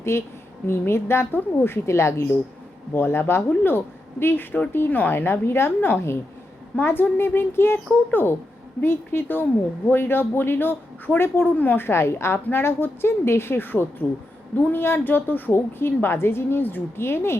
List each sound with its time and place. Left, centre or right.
0.0 s a woman's voice: left
2.9 s speech: left